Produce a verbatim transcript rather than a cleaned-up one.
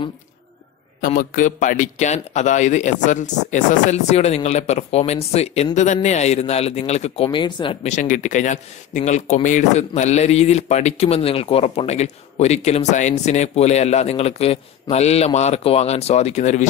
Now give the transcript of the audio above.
നമുക്ക് പഠിക്കാൻ, അതായത് S L S S L സിയുടെ നിങ്ങളുടെ പെർഫോമൻസ് എന്ത് തന്നെയായിരുന്നാലും നിങ്ങൾക്ക് കൊമേഴ്സിന് അഡ്മിഷൻ കിട്ടിക്കഴിഞ്ഞാൽ നിങ്ങൾ കൊമേഴ്സ് നല്ല രീതിയിൽ പഠിക്കുമെന്ന് നിങ്ങൾക്ക് ഉറപ്പുണ്ടെങ്കിൽ ഒരിക്കലും സയൻസിനെ പോലെയല്ല, നിങ്ങൾക്ക് നല്ല മാർക്ക് വാങ്ങാൻ സാധിക്കുന്ന ഒരു.